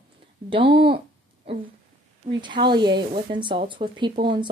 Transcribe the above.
Don't retaliate with insults, with people